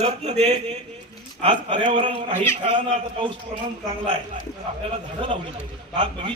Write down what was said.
मध्ये आज पर्यावरण काही काळानं आता पाऊस प्रमाण चांगला आहे, तर आपल्याला झाडं लावली पाहिजे. बाग बगीचा.